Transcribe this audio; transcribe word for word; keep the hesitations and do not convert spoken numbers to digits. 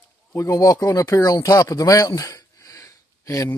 We're gonna walk on up here on top of the mountain and